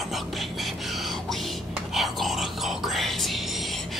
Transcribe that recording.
Mukbang, man. We are gonna go crazy.